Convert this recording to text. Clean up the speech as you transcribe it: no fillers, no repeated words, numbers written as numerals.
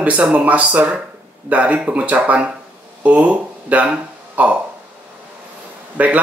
Bisa memaster dari pengucapan O dan O. Baiklah.